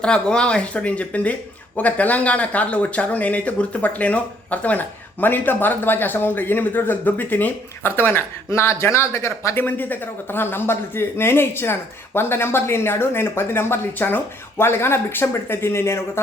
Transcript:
ఉమామహేశ్వరి చెప్పింది. ఒక తెలంగాణ కార్లో వచ్చారు, నేనైతే గుర్తుపట్టలేను. అర్థమైన మన ఇంట్లో భరద్వాజాశ్రమంలో 8 రోజులు దుబ్బి తిని, అర్థమైన నా జనాల దగ్గర 10 మంది దగ్గర ఒక తరహా నంబర్లు నేనే ఇచ్చినాను. 100 నెంబర్లు ఇన్నాడు, నేను 10 నెంబర్లు ఇచ్చాను. వాళ్ళు కానీ భిక్షం పెడితే దీన్ని నేను ఒక